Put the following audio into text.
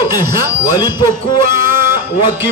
Walipokuwa.